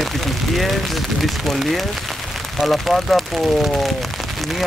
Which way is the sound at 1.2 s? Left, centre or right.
Centre.